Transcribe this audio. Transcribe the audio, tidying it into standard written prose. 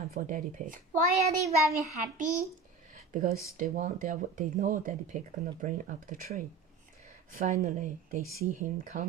For Daddy Pig. Why are they very happy? Because they know Daddy Pig gonna bring up the tree. Finally, they see him come.